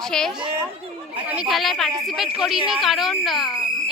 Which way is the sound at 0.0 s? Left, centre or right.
Centre.